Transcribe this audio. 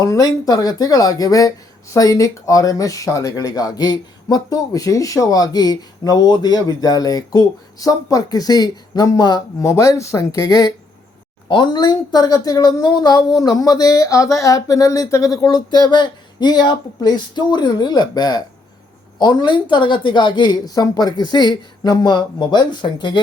Online ತರಗತಿಗಳಾಗಿವೆ Sainik RMS ಶಾಲೆಗಳಿಗಾಗಿ ಮತ್ತು ವಿಶೇಷವಾಗಿ ನವೋದಯ ವಿದ್ಯಾಲಯಕ್ಕೂ. ಸಂಪರ್ಕಿಸಿ ನಮ್ಮ ಮೊಬೈಲ್ ಸಂಖ್ಯೆಗೆ. ಆನ್ಲೈನ್ ತರಗತಿಗಳನ್ನು ನಾವು ನಮ್ಮದೇ ಆದ ಆ್ಯಪಿನಲ್ಲಿ ತೆಗೆದುಕೊಳ್ಳುತ್ತೇವೆ. ಈ ಆ್ಯಪ್ ಪ್ಲೇಸ್ಟೋರಿನಲ್ಲಿ ಲಭ್ಯ. ಆನ್ಲೈನ್ ತರಗತಿಗಾಗಿ ಸಂಪರ್ಕಿಸಿ ನಮ್ಮ ಮೊಬೈಲ್ ಸಂಖ್ಯೆಗೆ.